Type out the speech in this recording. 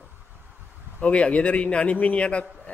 ඔහුගේ ගෙදර ඉන්න අනිත් මිනිහටත්.